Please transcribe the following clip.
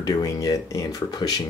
Doing it and for pushing.